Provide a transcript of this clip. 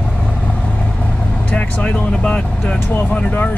Tax idle in about 1200 R's.